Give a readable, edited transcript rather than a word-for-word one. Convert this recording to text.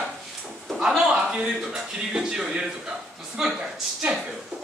穴を開けるとか切り口を入れるとか、すごいちっちゃいんですけど。